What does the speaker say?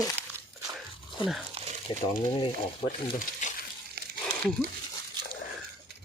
นะ ไปตองนึงเลยออกเบิดเลย